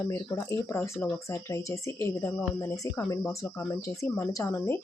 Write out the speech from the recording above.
మీరు కూడా ఈ ప్రాసెస్లో ఒకసారి ట్రై చేసి ఏ విధంగా ఉందనేసి కామెంట్ బాక్స్లో కామెంట్ చేసి మన ఛానల్ని.